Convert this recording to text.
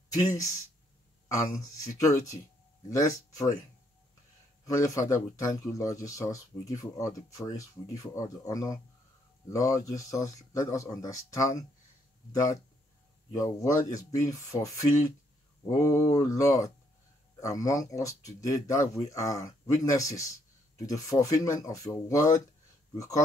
Peace and security. Let's pray. Heavenly Father, we thank you, Lord Jesus. We give you all the praise. We give you all the honor. Lord Jesus, let us understand that your word is being fulfilled, oh Lord, among us today, that we are witnesses to the fulfillment of your word. Because